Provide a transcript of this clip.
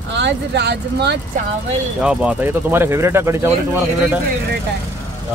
आज राजमा चावल। क्या बात है, ये तो तुम्हारे फेवरेट है, कढ़ी चावल तुम्हारा फेवरेट है। फेवरेट है।